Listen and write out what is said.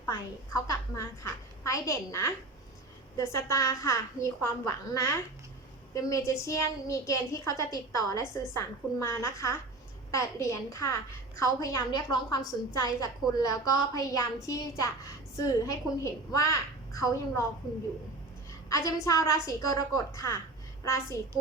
ไปเขากลับมาค่ะไพ่เด่นนะ The Star ค่ะ มีความหวังนะ The Magician มีเกณฑ์ที่เขาจะติดต่อและสื่อสารคุณมานะคะ8เหรียญค่ะ เขาพยายามเรียกร้องความสนใจจากคุณแล้วก็พยายามที่จะสื่อให้คุณเห็นว่าเขายังรอคุณอยู่ อาจจะเป็นชาวราศีกรกฎค่ะ ราศีกุ